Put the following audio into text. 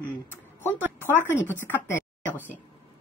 本当にトラックにぶつかってほしい。